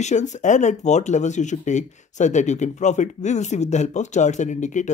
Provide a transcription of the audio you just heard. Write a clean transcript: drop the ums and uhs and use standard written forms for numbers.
And at what levels you should take so that you can profit, we will see with the help of charts and indicators.